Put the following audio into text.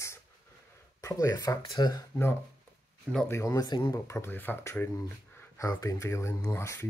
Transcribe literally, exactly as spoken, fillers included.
Probably a factor, not, not the only thing, but probably a factor in how I've been feeling the last few.